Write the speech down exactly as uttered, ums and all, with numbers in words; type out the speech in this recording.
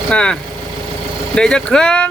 อ่า เดี๋ยวจะเครื่อง